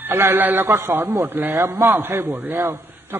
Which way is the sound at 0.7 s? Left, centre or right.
Right.